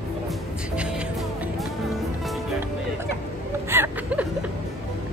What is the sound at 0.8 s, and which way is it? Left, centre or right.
Music, centre.